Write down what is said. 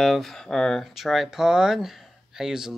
Have our tripod. I use a